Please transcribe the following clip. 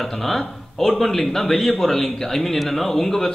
அர்த்தம்னா outbound link தான் வெளியே போற லிங்க். ஐ மீன் என்னன்னா உங்க